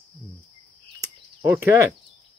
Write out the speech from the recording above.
Okay.